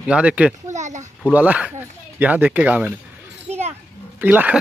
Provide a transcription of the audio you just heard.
यहाँ देख के। फूल वाला। फूल वाला? यहाँ देख के कहा मैंने। पीला। पीला।